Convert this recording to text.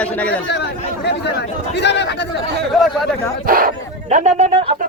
দেন দেন দেন।